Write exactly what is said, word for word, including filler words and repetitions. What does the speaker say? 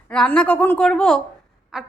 রান্না কখন করব আর।